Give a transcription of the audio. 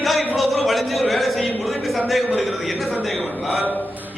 இவ்வளவு தூரம் வலிஞ்சு ஒரு வேலை செய்யும் பொழுது எனக்கு சந்தேகம் வருகிறது. என்ன சந்தேகம் என்றால்,